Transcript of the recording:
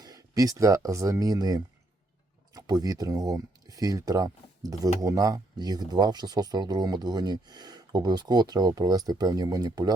Після заміни повітряного фільтра двигуна, їх два в 642 двигуні, обов'язково треба провести певні маніпуляції.